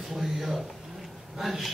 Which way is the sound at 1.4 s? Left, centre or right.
Centre.